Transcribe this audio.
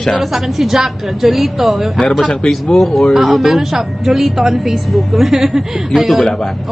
Turo sa akin si Jack, Jolito. Meron ba siyang Facebook or YouTube? Oo, Meron siya. Jolito on Facebook. YouTube wala pa?